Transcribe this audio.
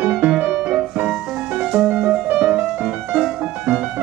(no speech)